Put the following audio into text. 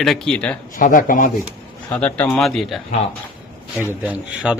এটা কি এটা? সাদা একটা মাদি। সাদাটা মাদি এটা? হ্যাঁ। এই যে দেন সাদা।